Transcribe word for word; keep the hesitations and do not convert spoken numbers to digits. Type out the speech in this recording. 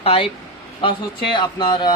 Type plus হচ্ছে আপনার।